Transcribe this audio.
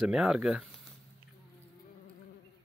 Să meargă.